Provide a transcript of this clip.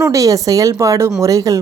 உன்னுடைய செயல்பாடு முறைகள்.